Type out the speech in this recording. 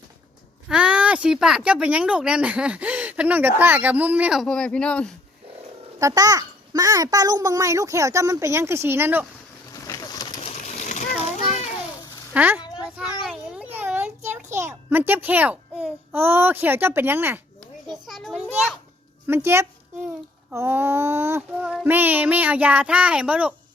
สีปากเจ้าเป็นหยังลูกนั่นน่ะ ทั้งน้องตาต้ากับมุมแมวพ่อแม่พี่น้อง ตาต้า มาอ้ายป้าลุงเบิ่งใหม่ลูก แข้วเจ้ามันเป็นหยังคือสีนั่นลูก ฮะ มันเจ็บแข้ว มันเจ็บแข้ว โอ้ แข้วเจ้าเป็นหยังน่ะ มันเจ็บ มันเจ็บ อ๋อ แม่เอายาทาให้บ่ลูก